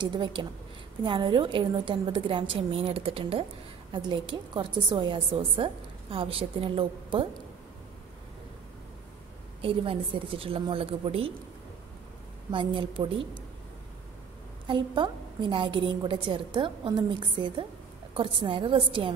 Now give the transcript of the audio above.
ചെയ്ത് വെക്കണം. അപ്പോൾ ഞാനൊരു 750 ഗ്രാം ചെമ്മീൻ എടുത്തിട്ടുണ്ട്. അതിലേക്ക് കുറച്ച് സോയാ സോസ്, ആവശ്യത്തിനുള്ള ഉപ്പ്, എരിവനുസരിച്ചിട്ടുള്ള മുളക് പൊടി, മഞ്ഞൾപ്പൊടി, അല്പം വിനാഗിരിയും കൂടെ ചേർത്ത് ഒന്ന് മിക്സ് ചെയ്ത് കുറച്ച് നേരം റെസ്റ്റ് ചെയ്യാൻ.